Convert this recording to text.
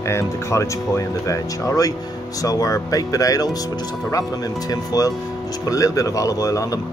the cottage pie and the veg. All right, so our baked potatoes, we just have to wrap them in tin foil, just put a little bit of olive oil on them.